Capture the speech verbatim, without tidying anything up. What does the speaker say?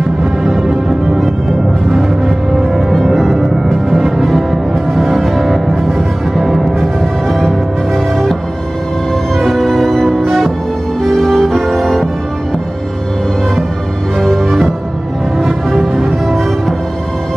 (no speech)